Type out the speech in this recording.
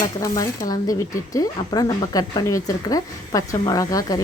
கலக்கிற மாதிரி கலந்து விட்டுட்டு அப்புறம் நம்ம கட் பண்ணி வச்சுருக்கிற பச்சை மிளகா, கறி.